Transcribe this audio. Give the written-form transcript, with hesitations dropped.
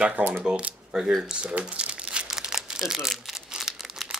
Deck I want to build right here, so. It's a.